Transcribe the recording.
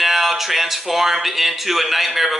Now transformed into A Nightmare.